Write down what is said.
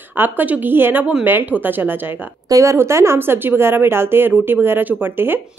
आपका जो घी है ना वो मेल्ट होता चला जाएगा। कई बार होता है ना, हम सब्जी वगैरह में डालते हैं, रोटी वगैरह चुपड़ते हैं।